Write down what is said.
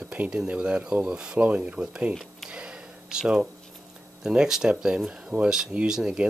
The paint in there without overflowing it with paint. So the next step then was using again.